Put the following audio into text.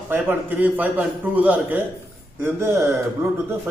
5.3, 5.2 தான் இருக்குது. இது வந்து ப்ளூடூத்து.